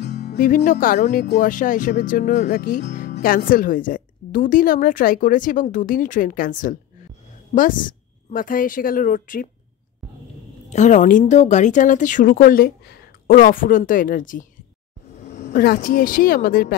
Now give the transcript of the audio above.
বিভিন্ন কারণে কুয়াশা এসবের জন্য নাকি ক্যান্সেল হয়ে যায়। দুদিন আমরা ট্রাই করেছি এবং দুদিনই ট্রেন ক্যান্সেল। বাস মাথায় এসে গেল রোড ট্রিপ। আর অনিন্দ্য গাড়ি চালাতে শুরু করলে ওর অফুরন্ত এনার্জি। রাঁচি এসেই আমাদের।